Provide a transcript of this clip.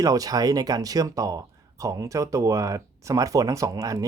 เราใช้ในการเชื่อมต่อของเจ้าตัวสมาร์ทโฟนทั้งสองอัน